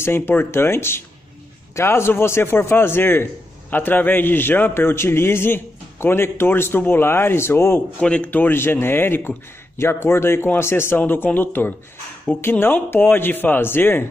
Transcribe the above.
Isso é importante. Caso você for fazer através de jumper, utilize conectores tubulares ou conectores genéricos, de acordo aí com a seção do condutor. O que não pode fazer